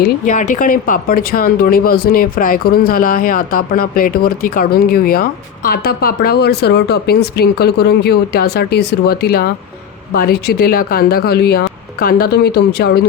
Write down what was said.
या ठिकाणी पापड छान दोन्ही बाजूने फ्राय करून झाला आहे. आता आपण हा प्लेटवरती काढून घेऊया. आता पापडावर सर्व टॉपिंग स्प्रिंकल करून घेऊ. त्यासाठी सुरुवातीला बारीक चिरलेला कांदा घालूया. कांदा तुम्ही तुमच्या आवडीनुसार.